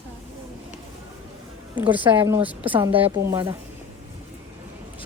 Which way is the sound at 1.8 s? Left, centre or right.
Centre.